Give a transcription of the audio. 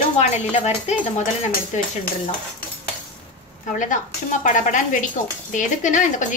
வாணலியில் வறுத்து இதை முதல்ல நம்ம எடுத்து வச்சுட்டுலாம். அவ்வளோதான், சும்மா படபடான்னு வெடிக்கும். இது எதுக்குன்னா இந்த கொஞ்சம்